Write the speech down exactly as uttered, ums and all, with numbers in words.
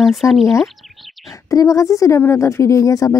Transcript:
Ya. Terima kasih sudah menonton videonya sampai.